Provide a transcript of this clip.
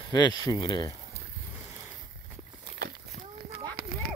Fish over there.